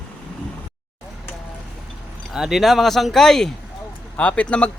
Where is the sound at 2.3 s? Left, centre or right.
Centre.